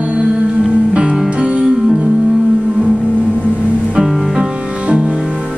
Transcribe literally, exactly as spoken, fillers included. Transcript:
Entiendo.